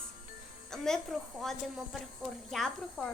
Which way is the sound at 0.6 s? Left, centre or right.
Centre.